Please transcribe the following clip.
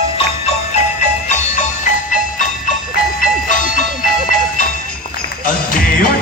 A day or